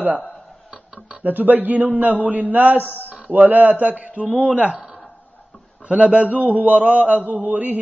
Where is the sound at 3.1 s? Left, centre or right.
Right.